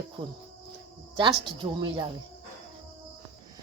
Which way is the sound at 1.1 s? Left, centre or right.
Right.